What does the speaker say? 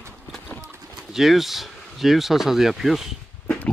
Ceviz hasadı yapıyoruz.